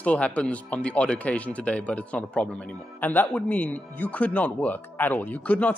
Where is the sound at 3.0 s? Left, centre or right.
Left.